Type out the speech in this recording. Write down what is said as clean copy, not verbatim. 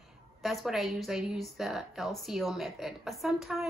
That's what I use. I use the LCO method. But sometimes